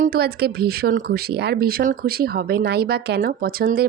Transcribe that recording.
কিন্তু আজকে ভীষণ খুশি, আর ভীষণ খুশি হবে নাই বা কেন, পছন্দের।